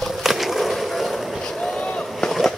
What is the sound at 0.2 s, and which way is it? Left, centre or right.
Skateboard, centre.